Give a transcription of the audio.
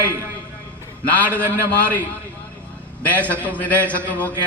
നാട് തന്നെ മാറി. ദേശത്തും വിദേശത്തുമൊക്കെ.